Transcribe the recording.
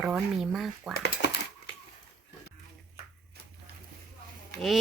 ร้อนมีมากกว่า